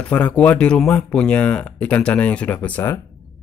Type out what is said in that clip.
Farahqua di rumah punya ikan channa yang sudah besar.